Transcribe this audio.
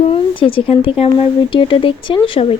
যে যেখান থেকে আমার ভিডিওটা দেখছেন সবাই।